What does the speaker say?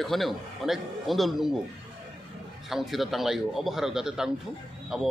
Ekhoneo onek kondol nungo samung sita tanglaio, obo harok jate tangthung, abo.